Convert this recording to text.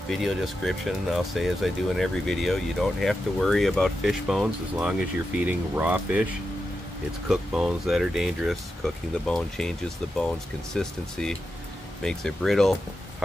Video description, and I'll say as I do in every video, you don't have to worry about fish bones as long as you're feeding raw fish. It's cooked bones that are dangerous. Cooking the bone changes the bone's consistency, makes it brittle,